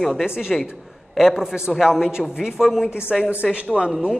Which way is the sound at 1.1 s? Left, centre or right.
Centre.